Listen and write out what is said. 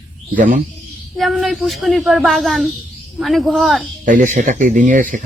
যেমন? যেমন ওই পুষ্করণীর পর বাগান, মানে ঘর। তাইলে সেটাকে দিনে।